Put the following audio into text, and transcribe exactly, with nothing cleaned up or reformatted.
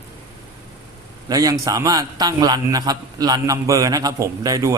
และยังสามารถตั้ง run นะครับ run number นะครับผมได้ด้วย